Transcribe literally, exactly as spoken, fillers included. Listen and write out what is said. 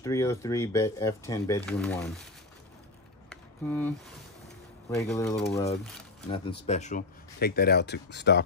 three oh three bed F ten bedroom one. Hmm. Regular little rug, nothing special. Take that out to stock.